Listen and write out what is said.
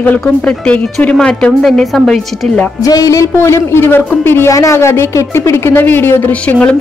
ൾക്കും പ്രത്യേകിച്ചൊരു മാറ്റവും തന്നെ സംഭവിച്ചിട്ടില്ല. ജയിലിൽ പോലും ഇരുവർക്കും പിരിയാനാകാതെ കെട്ടിപ്പിടിക്കുന്ന വീഡിയോ ദൃശ്യങ്ങളും.